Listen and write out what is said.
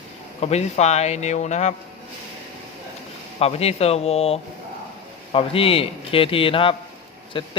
กดไปที่ไฟล์ new นะครับ ปรับไปที่ servo ปรับไปที่ KT นะครับ setting.